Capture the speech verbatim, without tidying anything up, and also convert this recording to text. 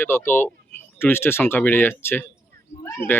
তত টুরিস্টের সংখ্যা বেড়ে যাচ্ছে।